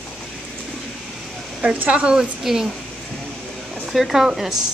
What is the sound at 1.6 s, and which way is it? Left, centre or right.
Speech, right.